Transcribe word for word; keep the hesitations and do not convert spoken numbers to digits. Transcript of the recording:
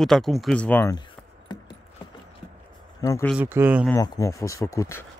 Acum câțiva ani. Eu am crezut că numai acum a fost făcut.